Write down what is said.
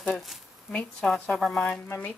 The meat sauce over mine. My meat.